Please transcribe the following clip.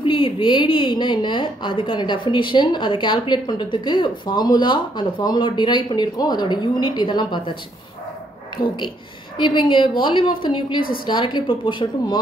ரேடியைனா என்ன, அதுக்கான டெஃபினிஷன், அதை கால்குலேட் பண்ணுறதுக்கு ஃபார்முலா, அந்த ஃபார்முலா டிரைவ் பண்ணியிருக்கோம், அதோட யூனிட், இதெல்லாம் பார்த்தாச்சு. ஓகே, இப்போ இங்கே volume of the nucleus is directly proportional to